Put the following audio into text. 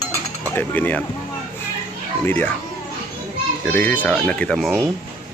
Pakai beginian. Ini dia. Jadi saatnya kita mau.